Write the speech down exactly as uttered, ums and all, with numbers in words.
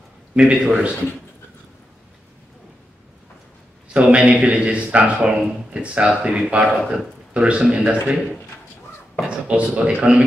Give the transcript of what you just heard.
Maybe tourism. So many villages transform itself to be part of the tourism industry. It's a possible economic.